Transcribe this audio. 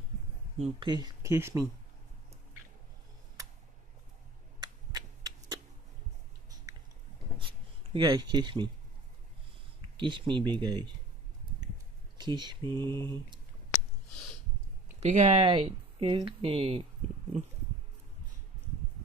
Kiss me. You guys kiss me. Kiss me, big eyes. Kiss me. Big eyes, kiss me.